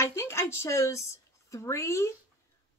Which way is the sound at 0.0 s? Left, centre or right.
Left.